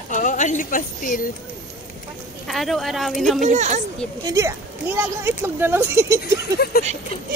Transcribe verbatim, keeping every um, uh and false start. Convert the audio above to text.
Oo, only pastil. Araw-arawin naman yung pastil. Hindi, nilagang itlog na lang.